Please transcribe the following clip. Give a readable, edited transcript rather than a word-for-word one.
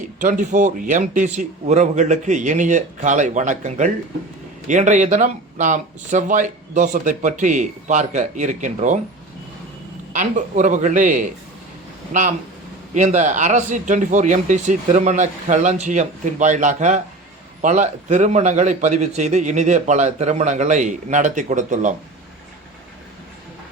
24 MTC உறவுகளுக்கு இனிய காலை வணக்கங்கள். இன்றைய தினம் நாம் செவ்வாய் தோஷத்தை பற்றி பார்க்க இருக்கின்றோம். அன்பு உறவுகளே, நாம் இந்த அரசி 24 MTC திருமண களஞ்சியத்தின் வாயிலாக பல திருமணங்களை பதிவு செய்து இனிதே பல திருமணங்களை நடத்தி கொடுத்துள்ளோம்.